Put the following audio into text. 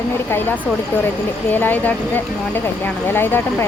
ഒരു കൈലാസ് ഓഡിറ്റോറിയത്തിൽ വേലായുധാട്ടന്റെ മോന്റെ കല്യാണം. വേലായുധാട്ടൻ.